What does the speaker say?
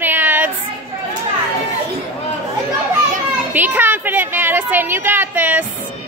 Mads. Be confident, Madison. You got this.